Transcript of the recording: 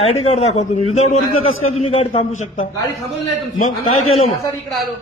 ID card दाखवा तुम्ही. Without original कसं काय तुम्ही गाडी थांबू शकता? गाडी थांबवली नाही तुमची. मग काय केलं मग? इकडे आलो.